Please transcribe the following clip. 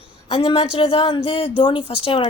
அந்த மேட்ச்சில் தான் வந்து தோனி ஃபஸ்ட் டைம்.